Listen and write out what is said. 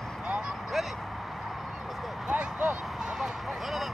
Ready? Let's go. Guys, look. Nobody. No.